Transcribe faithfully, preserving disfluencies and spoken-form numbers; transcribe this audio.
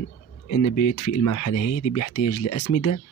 النبات في المرحلة هذه بيحتاج لأسمدة.